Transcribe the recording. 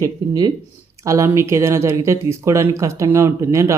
చెప్పింది. అలా మీకు ఏదైనా జరిగితే తీసుకోవడానికి కష్టంగా ఉంటుంది అని.